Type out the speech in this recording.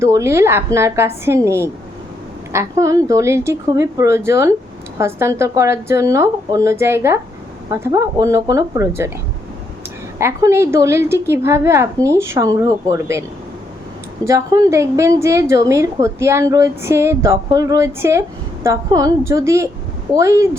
দলিল আপনার কাছে নেই। এখন দলিলটি খুবই প্রয়োজন হস্তান্তর করার জন্য অন্য জায়গা অথবা অন্য কোনো প্রয়োজনে। এখন এই দলিলটি কিভাবে আপনি সংগ্রহ করবেন? যখন দেখবেন যে জমির খতিয়ান রয়েছে, দখল রয়েছে, তখন যদি ওই